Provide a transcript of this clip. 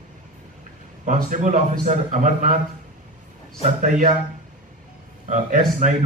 Constable officer Amarnath Sattaiah S Naidu.